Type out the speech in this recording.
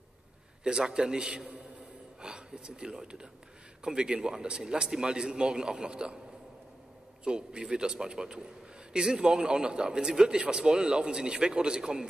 Der sagt ja nicht, ach, jetzt sind die Leute da. Komm, wir gehen woanders hin. Lass die mal, die sind morgen auch noch da. So wie wir das manchmal tun. Die sind morgen auch noch da. Wenn sie wirklich was wollen, laufen sie nicht weg oder sie kommen.